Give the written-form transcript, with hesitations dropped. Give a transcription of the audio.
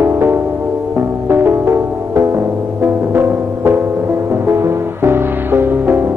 (no speech)